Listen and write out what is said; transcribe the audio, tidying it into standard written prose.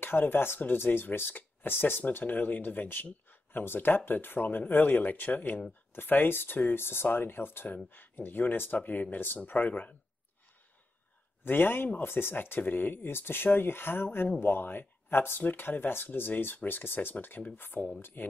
Cardiovascular Disease Risk Assessment and Early Intervention, and was adapted from an earlier lecture in the Phase 2 Society and Health term in the UNSW Medicine program. The aim of this activity is to show you how and why absolute cardiovascular disease risk assessment can be performed in